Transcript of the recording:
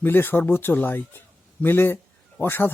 মিলে সর্বোচ্চ লাইক, মিলে অসাধারণ।